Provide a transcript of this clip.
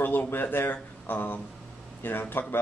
A little bit there. You know, talk about.